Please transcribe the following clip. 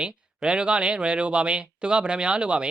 ရိုနယ်ဒိုကလည်းရိုနယ်ဒိုပါပဲ။သူကပတ္တမြား လိုပါပဲ။